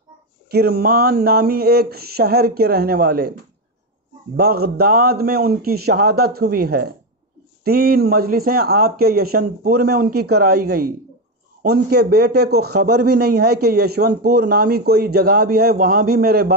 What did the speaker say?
किरमान नामी एक शहर के रहने वाले, बगदाद में उनकी शहादत हुई है। 3 मजलिसें आपके यशवंतपुर में उनकी कराई गई। उनके बेटे को खबर भी नहीं है कि यशवंतपुर नामी कोई जगह भी है, वहाँ भी मेरे।